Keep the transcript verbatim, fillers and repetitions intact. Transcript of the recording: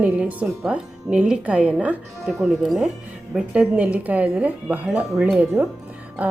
ಇಲ್ಲಿ ಸ್ವಲ್ಪ ನೆಲ್ಲಿಕಾಯನ್ನು ತಗೊಂಡಿದ್ದೇನೆ. ಬೆಟ್ಟದ ನೆಲ್ಲಿಕಾಯಿ ಆದರೆ ಬಹಳ ಒಳ್ಳೆಯದು.